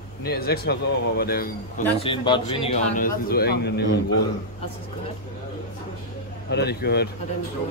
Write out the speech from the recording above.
Ne, 6 gab's auch, aber der kostet 10 Baht weniger und der ist nicht so eng, dann nehmen wir einen großen. Hast du es gehört? Hat er nicht gehört. Hat er nicht gehört.